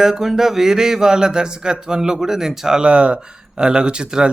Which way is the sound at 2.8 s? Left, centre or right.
Right.